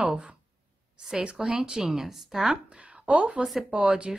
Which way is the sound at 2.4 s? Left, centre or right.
Right.